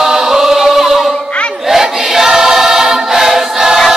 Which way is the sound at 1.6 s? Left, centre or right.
Centre.